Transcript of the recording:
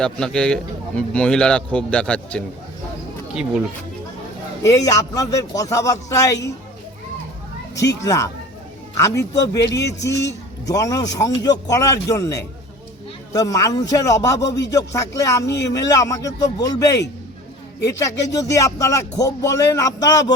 আপনাকে মহিলারা ক্ষোভ দেখাচ্ছেন, কি বল? এই আপনাদের কথাবার্তাই ঠিক না। আমি তো বেরিয়েছি জনসংযোগ করার জন্যে, তো মানুষের অভাব অভিযোগ থাকলে আমি এমএলএ, আমাকে তো বলবেই। এটাকে যদি আপনারা ক্ষোভ বলেন, আপনারা।